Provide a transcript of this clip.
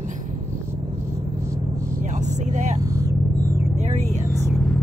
Y'all see that? There he is.